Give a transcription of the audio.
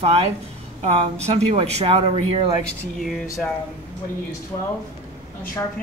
5. Some people like Shroud over here likes to use, what do you use, 12 sharpening?